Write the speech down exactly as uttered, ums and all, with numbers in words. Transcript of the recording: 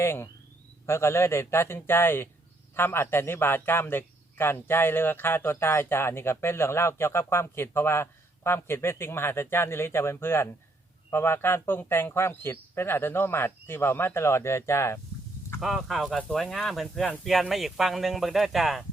ง เพิ่นก็เลยได้ตัดสินใจทำอัตนิบาตกรรมเด็กกันใจเลยฆ่าตัวตายจ้าอันนี้ก็เป็นเรื่องเล่าเกี่ยวกับความคิดเพราะว่าความคิดเป็นสิ่งมหัศจรรย์นี่เลยจ้าเพื่อนๆเพราะว่าการปรุงแต่งความคิดเป็นอัตโนมัติที่เว้ามาตลอดเลยจ้า ก็ข่าวก็สวยงามเพื่อนๆเปลี่ยนมาอีกฝั่งหนึ่งเบิ่งเด้อจ้า